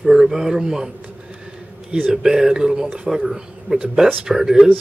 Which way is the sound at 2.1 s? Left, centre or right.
Centre.